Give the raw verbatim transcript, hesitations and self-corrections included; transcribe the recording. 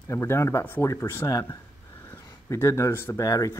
And we're down to about forty percent. We did notice the battery